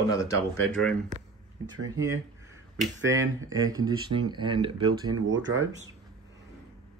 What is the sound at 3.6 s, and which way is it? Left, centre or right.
Speech, centre.